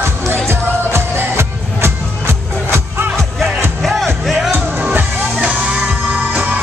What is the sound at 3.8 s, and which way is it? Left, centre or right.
Music, centre.